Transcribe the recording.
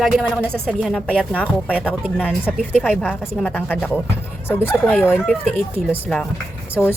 Lagi naman ako nasasabihan na payat nga ako, payat ako tignan. Sa 55 ha, kasi nga matangkad ako. So gusto ko ngayon, 58 kilos lang. So